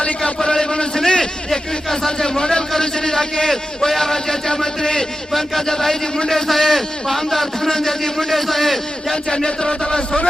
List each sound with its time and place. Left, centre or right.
0.4 s a sound: left
2.0 s a man's voice: left
5.3 s a man's voice: centre
7.7 s a man's voice: centre
8.3 s a man's voice: centre
9.3 s a sound: left